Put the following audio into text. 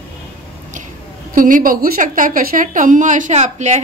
तुम्ही बघू शकता कशा टम्म अशा आपल्या.